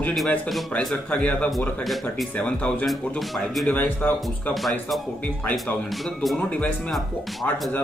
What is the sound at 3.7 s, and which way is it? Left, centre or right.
Speech, left.